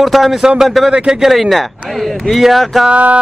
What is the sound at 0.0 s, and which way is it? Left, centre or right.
A man's voice, centre.